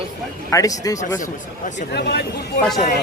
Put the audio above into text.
250-300 पासून. 500 500.